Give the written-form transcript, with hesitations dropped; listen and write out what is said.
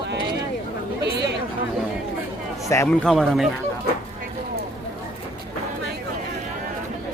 แสงมันเข้ามาทางนี้